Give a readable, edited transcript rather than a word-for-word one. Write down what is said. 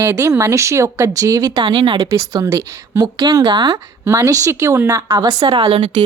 అనేది మనిషి యొక్క జీవితాన్ని నడిపిస్తుంది. ముఖ్యంగా మనిషికి ఉన్న అవసరాలను.